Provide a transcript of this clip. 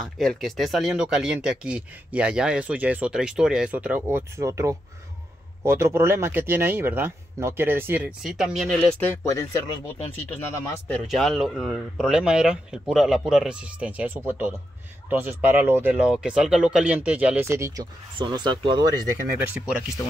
El que esté saliendo caliente aquí y allá, eso ya es otra historia, es otro problema que tiene ahí, ¿verdad? No quiere decir, sí, también el este pueden ser los botoncitos nada más, pero ya el problema era la pura resistencia, eso fue todo. Entonces, para lo de lo que salga lo caliente, ya les he dicho, son los actuadores. Déjenme ver si por aquí está.